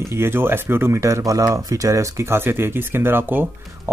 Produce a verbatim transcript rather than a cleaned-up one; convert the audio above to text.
ये जो S P O two meter वाला फीचर है उसकी खासियत ये है कि इसके अंदर आपको।